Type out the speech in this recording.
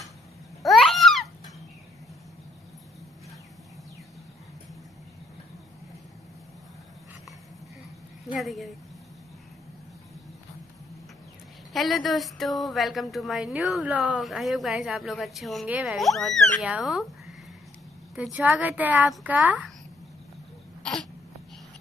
यहाँ देखिए। हेलो दोस्तों, welcome to my new vlog. I hope guys आप लोग अच्छे होंगे, मैं भी बहुत बढ़िया हूँ। तो स्वागत है आपका।